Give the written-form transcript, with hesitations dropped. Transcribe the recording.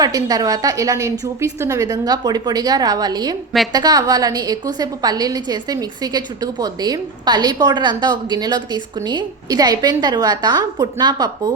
పట్టిన తర్వాత ఇలా నేను చూపిస్తున్న విధంగా పొడి పొడిగా రావాలి. మెత్తగా అవ్వాలని ఎక్కువసేపు పల్లీల్ని చేస్తే మిక్సీకే చుట్టుకుపోద్ది. పల్లీ పౌడర్ అంతా ఒక గిన్నెలోకి తీసుకుని ఇది అయిపోయిన తర్వాత పుట్నా పప్పు.